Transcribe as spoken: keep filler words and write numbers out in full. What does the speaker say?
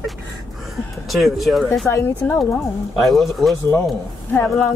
Chill, chill. Right. That's all you need to know. Long. Like what's what's long? Have a long.